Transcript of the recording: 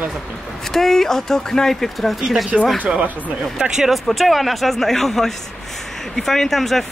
W tej oto knajpie, która tu kiedyś I tak się była. Skończyła wasza znajomość. Tak się rozpoczęła nasza znajomość. I pamiętam, że